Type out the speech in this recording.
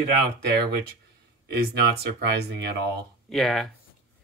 Out there, which is not surprising at all. Yeah.